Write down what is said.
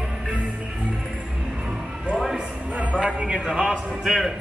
Boys, we're barking into hostile territory.